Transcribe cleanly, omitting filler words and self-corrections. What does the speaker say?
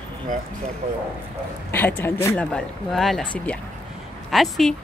Ouais, c'est incroyable. Attends, donne la balle. Voilà, c'est bien. Assis.